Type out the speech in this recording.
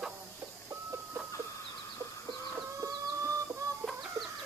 (no speech)